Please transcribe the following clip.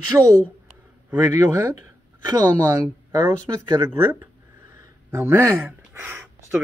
Joel, Radiohead. Come on, Aerosmith, get a grip. Now, man, still.